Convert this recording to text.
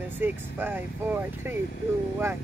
6, 5, 4, 3, 2, 1.